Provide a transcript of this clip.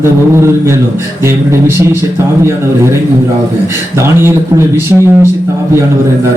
ஒவ்வொரு மேலும் தேவனுடைய விசேஷ ஆவியானவர் இறங்குகிறாக. தானியேலுக்குள்ள விசேஷ ஆவியானவர் இருந்தார்.